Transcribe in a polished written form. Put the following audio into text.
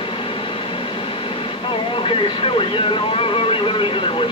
Oh, okay, Stuart. Yeah, no, I'm very, very good with